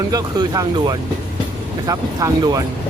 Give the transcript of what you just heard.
ก็คือทางด่วน นะครับ ทางด่วน